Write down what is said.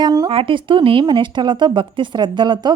పాటిస్తూ నియమ నిష్టలతో భక్తి శ్రద్ధలతో.